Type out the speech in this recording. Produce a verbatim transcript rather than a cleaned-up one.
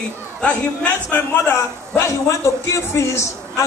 That he met my mother where he went to kill fish and.